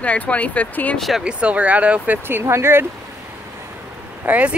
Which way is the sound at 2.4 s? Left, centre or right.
Right.